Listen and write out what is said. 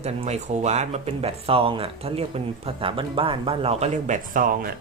กันไมโครวัตต์มันเป็นแบตซองอ่ะถ้าเรียกเป็นภาษาบ้านๆบ้านเราก็เรียกแบตซองอ่ะ